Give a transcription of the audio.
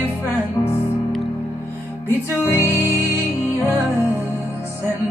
Difference between us and